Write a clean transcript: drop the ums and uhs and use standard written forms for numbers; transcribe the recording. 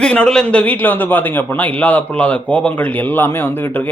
இதுக்கு நடுவில் இந்த வீட்டில் வந்து பார்த்தீங்க அப்படின்னா இல்லாத பொல்லாத கோபங்கள் எல்லாமே வந்துகிட்டு இருக்கு.